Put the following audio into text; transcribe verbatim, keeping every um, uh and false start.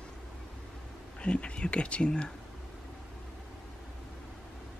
I don't know if you're getting the.